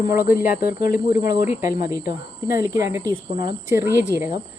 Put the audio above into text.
കുരുമുളക് ഇല്ലാത്തവർക്ക് കുരുമുളക് പൊടി ഇട്ടാൽ മതി കേട്ടോ. പിന്നെ അതിലേക്ക് 2 ടീസ്പൂണോളം ചെറിയ ജീരകം.